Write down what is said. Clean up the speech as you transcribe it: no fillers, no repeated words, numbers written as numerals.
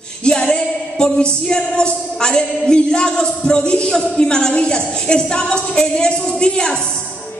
Y haré por mis siervos, haré milagros, prodigios y maravillas. Estamos en esos días.